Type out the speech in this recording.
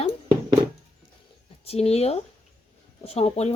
চিনিও সমপরিমাণ।